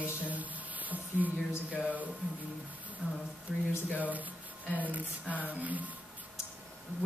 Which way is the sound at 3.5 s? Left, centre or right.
Centre.